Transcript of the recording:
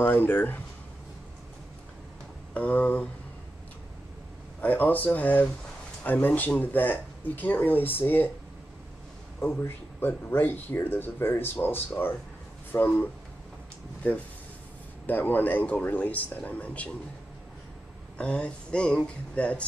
Reminder. I also have, I mentioned that you can't really see it over, but right here there's a very small scar from that one ankle release that I mentioned. I think that's